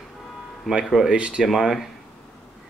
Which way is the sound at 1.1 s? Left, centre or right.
Right.